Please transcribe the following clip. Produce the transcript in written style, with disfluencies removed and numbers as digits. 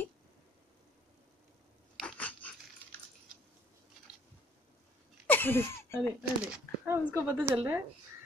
अरे अरे अरे, हाँ उसको पता चल रहा है।